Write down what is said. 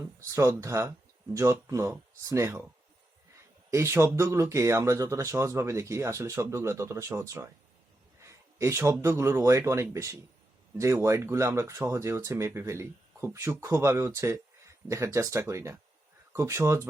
শ্রদ্ধা, যত্ন, স্নেহ, এই শব্দগুলোকে আমরা যতটা সহজভাবে দেখি, আসলে শব্দগুলো ততটা সহজ নয়। এই শব্দগুলোর ওয়েট অনেক বেশি, যে ওয়েটগুলো আমরা সহজে হচ্ছে মেপে ফেলি, খুব সূক্ষ্মভাবে হচ্ছে দেখার চেষ্টা করি না, খুব সহজ।